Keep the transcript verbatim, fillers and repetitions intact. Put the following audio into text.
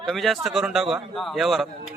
कमी जास्त करून टाकू हा व्यवहारात.